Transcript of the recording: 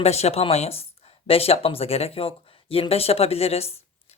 25 yapamayız. 5 yapmamıza gerek yok. 25 yapabiliriz.